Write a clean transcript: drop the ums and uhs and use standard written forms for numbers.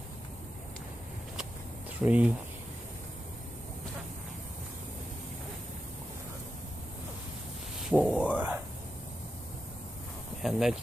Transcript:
3, 4, and that's